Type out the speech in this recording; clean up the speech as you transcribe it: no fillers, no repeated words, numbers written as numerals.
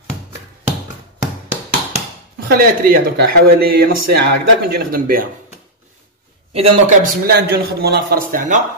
نخليها تريح دوكا حوالي نص ساعة هكذا ونجي نخدم بها. إذا دوكا بسم الله نجيو نخدمو la farce تاعنا.